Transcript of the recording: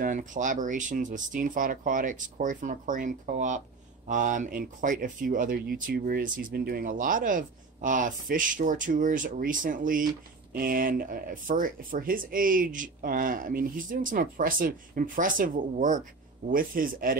Done collaborations with Steenfott Aquatics, Corey from Aquarium Co-op, and quite a few other YouTubers. He's been doing a lot of fish store tours recently, and for his age, I mean, he's doing some impressive work with his